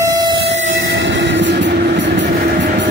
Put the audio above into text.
(no speech)